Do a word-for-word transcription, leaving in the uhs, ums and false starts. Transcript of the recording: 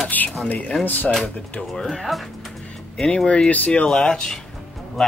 On the inside of the door. Yep. Anywhere you see a latch,